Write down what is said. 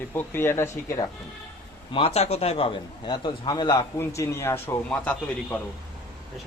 এই প্রক্রিয়াটা শিখে রাখুন। মাচা কোথায় পাবেন? এত ঝামেলা, কুঞ্চি নিয়ে আসো, মাচা তৈরি করো।